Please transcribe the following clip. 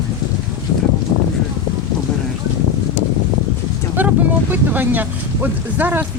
Що треба бути дуже обережним. Ми робимо опитування. От зараз.